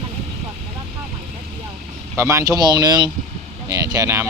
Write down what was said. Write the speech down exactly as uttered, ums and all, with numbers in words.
มันไอ้นี่ก่อนแต่ว่าข้าวใหม่แป๊บเดียว ประมาณชั่วโมงนึง เนี่ยแช่น้ำ